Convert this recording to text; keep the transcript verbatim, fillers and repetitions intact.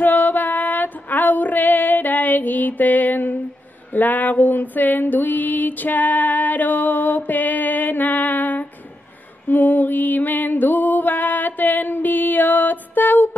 Bat aurrera egiten laguntzen du itxaropenak. Mugimendu baten bihotz.